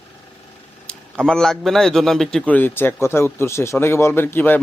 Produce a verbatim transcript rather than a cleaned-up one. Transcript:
আমার লাগবে না, এই জন্য আমি বিক্রি করে দিচ্ছি। এক কথায় উত্তর শেষ। অনেকে বলবেন কি ভাই।